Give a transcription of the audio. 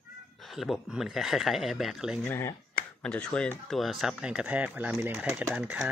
ระบบเหมือนคล้ายๆแอร์แบ็กอะไรอย่างเงี้ยนะฮะ มันจะช่วยตัวซับแรงกระแทกเวลามีแรงกระแทกจากด้านข้าง